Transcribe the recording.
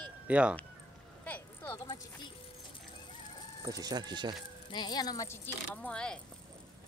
Yog. Koj tsis saib, tsis saib.